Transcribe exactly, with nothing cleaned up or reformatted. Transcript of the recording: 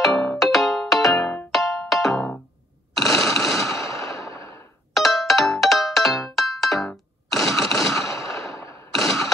(no speech)